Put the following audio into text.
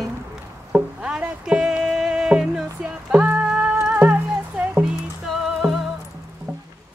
Para que no se apague ese grito.